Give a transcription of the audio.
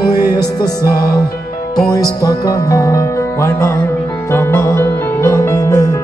Muijasta saa pois pakanaa vain antamalla nimen.